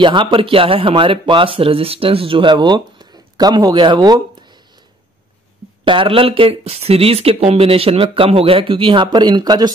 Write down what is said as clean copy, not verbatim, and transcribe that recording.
यहां पर क्या है, हमारे पास रेजिस्टेंस जो है वो कम हो गया है, वो पैरेलल के सीरीज के कॉम्बिनेशन में कम हो गया है, क्योंकि यहां पर इनका जो